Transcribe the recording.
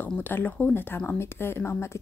የቕምጦ ኣለኹ። ነታ መቐመጢት።